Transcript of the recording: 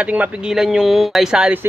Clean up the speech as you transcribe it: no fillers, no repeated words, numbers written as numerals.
Ating mapigilan yung isali.